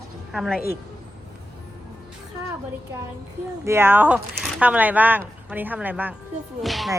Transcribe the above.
ทำอะไรอีก ค่าบริการเครื่อง เดี๋ยวทำอะไรบ้าง วันนี้ทำอะไรบ้าง เครื่องฟู ไหน